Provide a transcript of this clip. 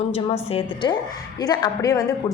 கொஞ்சமாக சேர்த்துட்டு இதை அப்படியே வந்து.